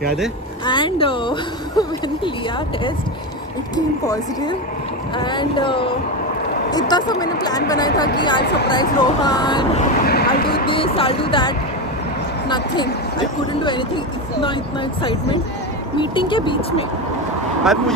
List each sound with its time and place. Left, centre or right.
0.7 s speech: centre
3.7 s speech: centre
10.0 s speech: left
10.7 s speech: centre
16.0 s speech: centre